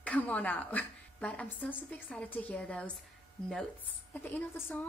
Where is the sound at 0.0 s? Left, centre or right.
Centre.